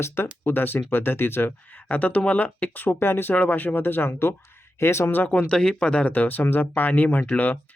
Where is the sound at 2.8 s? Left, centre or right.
Left.